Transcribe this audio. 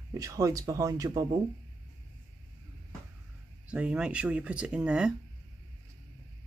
which hides behind your bobble. So you make sure you put it in there.